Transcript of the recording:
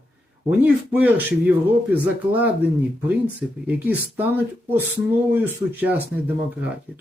У ній вперше в Європі закладені принципи, які стануть основою сучасної демократії.